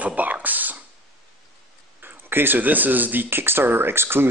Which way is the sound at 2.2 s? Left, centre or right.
Right.